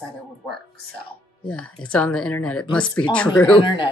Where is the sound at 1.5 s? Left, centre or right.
Centre.